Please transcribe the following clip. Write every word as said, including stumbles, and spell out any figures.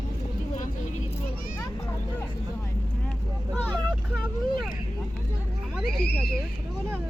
আমাদের ঠিক আছে, ছোটবেলা।